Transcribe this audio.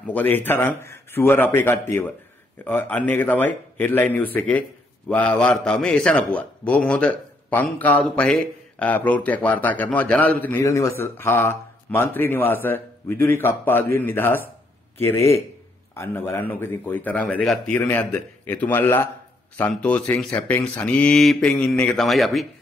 මොකද ඒ තරම් ෂුවර් අපේ කට්ටියව. අන්න ඒක තමයි හෙඩ්ලයින් නිවුස් එකේ වාර්තාව. මේ එසැන පුවත්. බොහොම හොඳ පංකාදු පහේ ප්‍රවෘත්තියක් වාර්තා කරනවා. ජනාධිපති නිල නිවස හා මන්ත්‍රී නිවාස විදුලි කප්පාදුවෙන් නිදහස් කෙරේ. අන්න බලන්නකො ඉතින් කොයිතරම් වැදගත් තීරණයක්ද. එතුමල්ලා සන්තෝෂයෙන් සැපෙන් සනීපෙන් ඉන්න එක තමයි අපි.